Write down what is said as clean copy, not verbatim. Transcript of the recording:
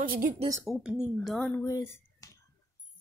Let's get this opening done with.